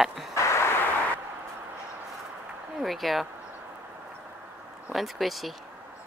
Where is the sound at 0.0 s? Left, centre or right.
Centre.